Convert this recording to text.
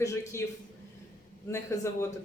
Хижаків, не хазавод.